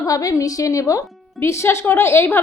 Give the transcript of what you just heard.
ভাবে মিশিয়ে নেব। বিশ্বাস করো, এইভাবে।